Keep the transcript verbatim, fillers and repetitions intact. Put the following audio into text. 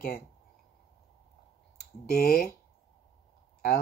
It. D.